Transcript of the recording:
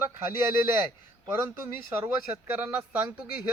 खाली आलेले आहे. परंतु मी सर्व शेतकऱ्यांना सांगतो की हे.